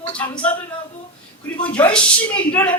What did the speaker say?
장사를 하고 그리고 열심히 일을.